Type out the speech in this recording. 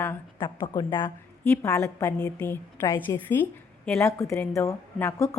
తప్పకుండా ఈ పాలక్ పన్నీర్ని ట్రై చేసి ఎలా కుదిరిందో నాకు.